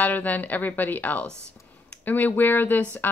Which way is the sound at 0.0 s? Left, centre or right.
Left.